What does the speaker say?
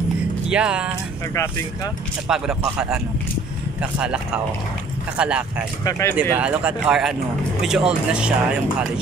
Yeah. Kakating ka? Napagod ako kakalakaw. Kakalakad. Kaka-ML. Diba? Look at our ano, medyo old na siya yung college.